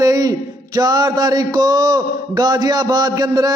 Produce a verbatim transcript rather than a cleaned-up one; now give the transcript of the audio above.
ही चार तारीख को गाजियाबाद के अंदर।